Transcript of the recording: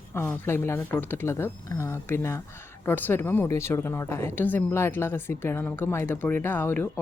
ഫ്ലെയിമിലാണ് ഇട്ട് കൊടുത്തിട്ടുള്ളത്. പിന്നെ ഡോട്ട്സ് വരുമ്പോൾ മൂടി വെച്ച് കൊടുക്കണം കേട്ടോ. ഏറ്റവും സിമ്പിളായിട്ടുള്ള റെസിപ്പിയാണ്. നമുക്ക് മൈദപ്പൊടിയുടെ ആ ഒരു